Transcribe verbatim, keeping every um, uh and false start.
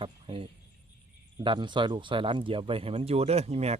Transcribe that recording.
ครับให้ ดันซอยลูกซอยหลานเหยียบไว้ให้มันอยู่เด้ออีแม่